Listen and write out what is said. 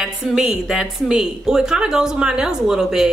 That's me, that's me. Oh, it kind of goes with my nails a little bit.